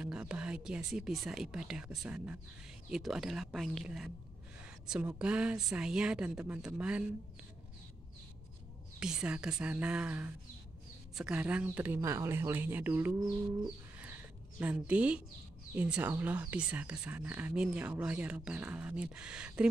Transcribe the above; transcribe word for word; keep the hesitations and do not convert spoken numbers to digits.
Nggak bahagia sih bisa ibadah ke sana. Itu adalah panggilan. Semoga saya dan teman-teman bisa ke sana. Sekarang terima oleh-olehnya dulu. Nanti insya Allah bisa ke sana. Amin ya Allah ya Rabbal Alamin. Terima.